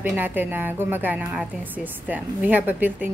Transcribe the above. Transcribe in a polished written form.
Natin na gumagana ang ating system. We have a built-in